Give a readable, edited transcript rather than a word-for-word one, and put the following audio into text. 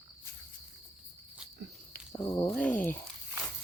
โอ้ย